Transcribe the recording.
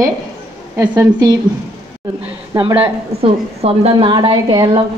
SMC നമ്മുടെ സ്വന്തം നാടായ കേരളം.